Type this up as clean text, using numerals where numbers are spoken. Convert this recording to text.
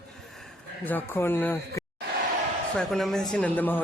যখন এখন আমি এসেছি নন্দমহল।